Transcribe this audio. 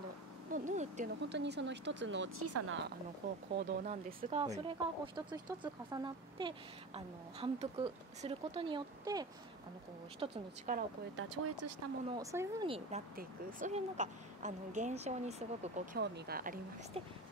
もう縫うっていうのは本当にその一つの小さな行動なんですが、それがこう一つ一つ重なって反復することによって一つの力を超えた超越したもの、そういうふうになっていく、そういうなんか現象にすごくこう興味がありまして。